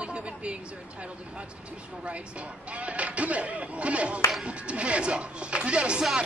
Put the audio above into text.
Human beings are entitled to constitutional rights. Come on, come on. Put your hands up. You got a side.